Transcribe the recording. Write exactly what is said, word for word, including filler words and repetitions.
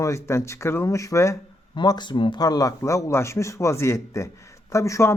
Otomatikten çıkarılmış ve maksimum parlaklığa ulaşmış vaziyette. Tabi şu an.